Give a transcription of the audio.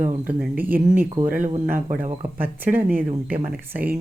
ఉంటుందండి. ఎన్ని కూరలు ఉన్నా కూడా ఒక పచ్చడి అనేది ఉంటే మనకి సైడ్.